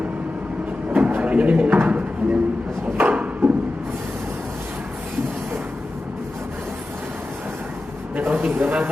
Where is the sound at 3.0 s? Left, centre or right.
Right.